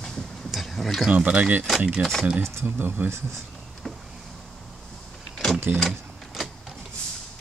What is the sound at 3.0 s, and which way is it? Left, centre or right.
Speech, right.